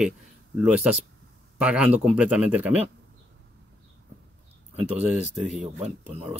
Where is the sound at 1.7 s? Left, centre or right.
Centre.